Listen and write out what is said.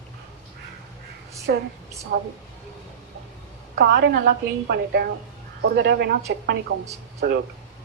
Sir sorry, காரை நல்லா clean பண்ணிட்டேன். ஒரு தடவை வேணால் செக் பண்ணிக்கோங்க சார். சரி, ஓகே.